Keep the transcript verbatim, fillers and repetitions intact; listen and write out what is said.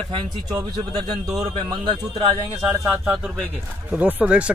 Fancy चौबीस रुपए दर्जन, दो रुपए। मंगलसूत्र आ जाएंगे साढ़े सात सात रुपए के। तो दोस्तों देख सकते।